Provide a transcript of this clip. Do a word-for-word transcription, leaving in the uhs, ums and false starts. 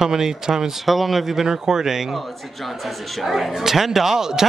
How many times, how long have you been recording? Oh, it's a John Tisa show right now. Ten dollars, ten.